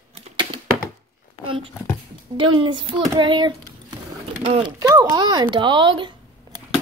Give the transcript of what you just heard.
I'm doing this flip right here. Go on, dog.